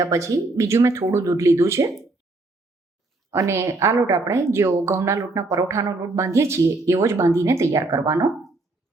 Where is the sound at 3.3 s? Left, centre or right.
Right.